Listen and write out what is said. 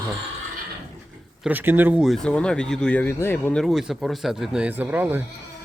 Трошки нервується вона, відійду я від неї, бо нервується, поросят від неї забрали.